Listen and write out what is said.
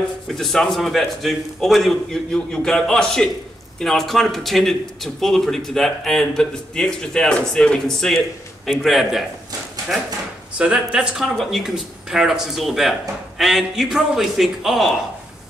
With the sums I'm about to do, or whether you'll go, oh shit, you know, I've kind of pretended to pull the predictor that, but the extra thousands there, we can see it and grab that. Okay? So that's kind of what Newcomb's paradox is all about. And you probably think, oh,